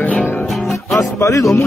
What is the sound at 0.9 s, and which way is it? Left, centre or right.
Speech, left.